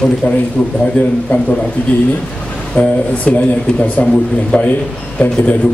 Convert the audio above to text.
Oleh karena itu kehadiran kantor ATG ini selayaknya kita sambut dengan baik dan kita dukung.